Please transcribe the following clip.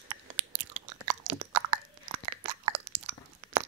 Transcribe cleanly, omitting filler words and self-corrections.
(no speech)